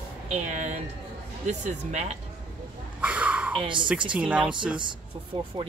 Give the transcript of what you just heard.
And this is matte. And 16 ounces for $4.49.